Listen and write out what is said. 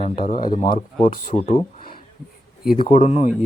అంటారు. అది mark 4 suit. ఇది కూడాను.